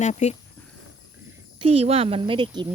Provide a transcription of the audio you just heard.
นะพริก ที่ว่ามันไม่ได้กิน